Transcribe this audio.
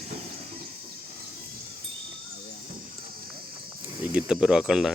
ఈ గిత్త పేరు అఖండ.